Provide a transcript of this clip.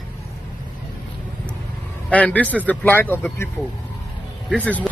And this is the plight of the people. This is